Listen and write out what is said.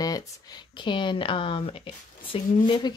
Can significantly.